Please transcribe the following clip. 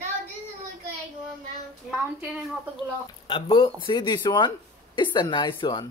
No, it doesn't look like one mountain. মাউন্টেনের মতো গুলো। Abu, see this one? It's a nice one.